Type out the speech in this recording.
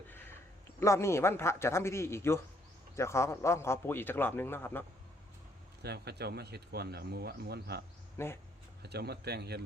รอบนี้วันพระจะทำพิธีอีกอยู่ จะขอลองขอปู่อีกจักรอบหนึงเนาะครับเนาะ แต่เขาเจ้ามาเฮ็ดก่อนแล้วมื้อวันพระ แน่ เขาเจ้ามาแต่งเฮ็ด